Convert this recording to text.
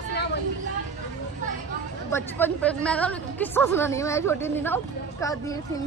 बचपन पर में तुहानू इक किस्सा सनानी आं। में छोटी होंदी ना, घर दी थिंग।